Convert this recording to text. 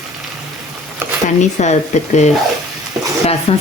தண்ணி சாதத்துக்கு, ரசம்.